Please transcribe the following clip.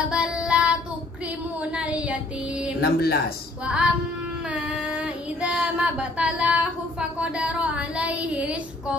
Bal la tukrimunal yatim. 16. Wa amma idza mabtalahu faqadara alaihi rizqahu.